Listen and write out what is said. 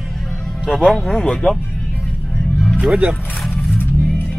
Coba ini 2 jam. 2 jam.